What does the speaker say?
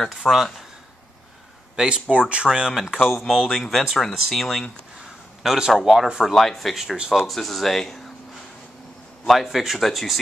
At the front, baseboard trim and cove molding, vents are in the ceiling. Notice our Waterford light fixtures, folks. This is a light fixture that you see.